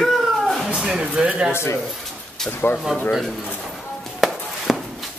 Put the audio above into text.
You seen it, man. We'll see. That's Barford, right?